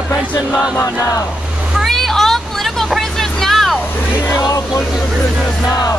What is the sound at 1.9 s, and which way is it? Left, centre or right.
Vehicle, centre.